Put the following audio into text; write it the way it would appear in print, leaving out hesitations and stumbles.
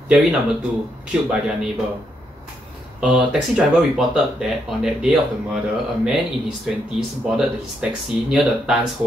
Theory number 2, killed by their neighbor. A taxi driver reported that on that day of the murder, a man in his 20s boarded his taxi near the Tan's.